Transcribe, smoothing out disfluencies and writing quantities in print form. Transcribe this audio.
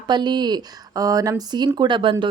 ಅಲ್ಲಿ ನಮ್ಮ ಸೀನ್ ಕೂಡ ಬಂದು.